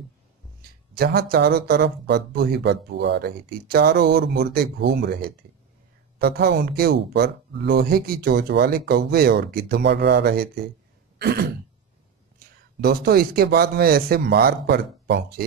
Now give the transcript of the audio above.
जहां चारों तरफ बदबू ही बदबू आ रही थी। चारों ओर मुर्दे घूम रहे थे तथा उनके ऊपर लोहे की चोंच वाले कौवे और गिद्ध मंडरा रहे थे। दोस्तों, इसके बाद मैं ऐसे मार्ग पर पहुंचे।